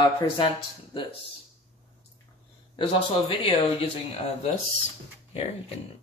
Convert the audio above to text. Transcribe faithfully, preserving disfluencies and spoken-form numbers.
Uh, present this. There's also a video using uh, this here. You can.